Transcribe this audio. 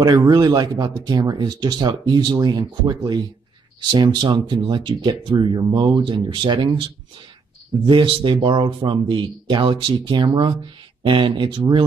What I really like about the camera is just how easily and quickly Samsung can let you get through your modes and your settings. This they borrowed from the Galaxy camera, and it's really